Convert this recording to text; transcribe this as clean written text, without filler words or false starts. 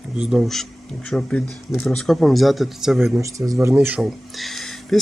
Вздовж. Якщо під мікроскопом взяти, то це видно, що це зварний шов.